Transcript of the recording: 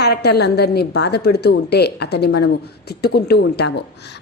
క్యారెక్టర్లందరినీ బాధ పెడుతూ ఉంటే అతన్ని మనము తిట్టుకుంటూ ఉంటాము.